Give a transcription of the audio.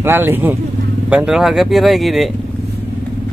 Lali. Bandrol harga piro iki, Dek?